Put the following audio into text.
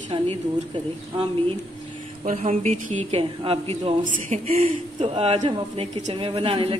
परेशानी दूर करे, आमीन। और हम भी ठीक हैं आपकी दुआओं से। तो आज हम अपने किचन में बनाने लगे।